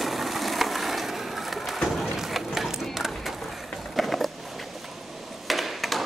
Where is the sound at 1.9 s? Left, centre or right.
Centre.